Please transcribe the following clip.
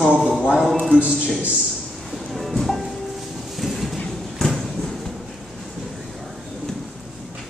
Called The Wild Goose Chase.